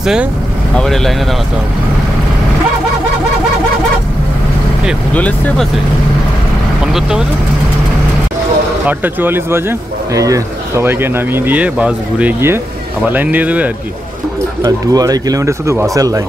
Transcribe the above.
আবার এই লাইনে দাঁড়াতে হবে। এ হুদল এসছে পাশে, ফোন করতে হবে তো। 8:44 বাজে। এই যে সবাইকে নামিয়ে দিয়ে বাস ঘুরে গিয়ে আবার লাইন দিয়ে দেবে আর কি। আর 2-2.5 কিলোমিটার শুধু বাসের লাইন।